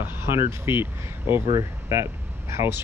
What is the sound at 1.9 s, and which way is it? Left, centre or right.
Air conditioning, right.